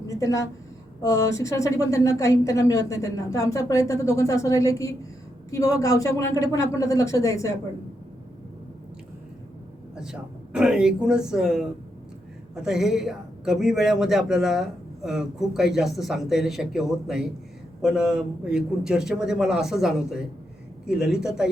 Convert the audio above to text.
म्हणजे त्यांना शिक्षणासाठी पण त्यांना काही त्यांना मिळत नाही त्यांना. तर आमचा प्रयत्न तर दोघांचा असं राहिलं की की बाबा गावच्या मुलांकडे पण आपण आता लक्ष द्यायचं आहे आपण. अच्छा, एकूणच आता हे कमी वेळामध्ये आपल्याला खूप काही जास्त सांगता येणे शक्य होत नाही, पण एकूण चर्चेमध्ये मला असं जाणवतं आहे की ललिताताई.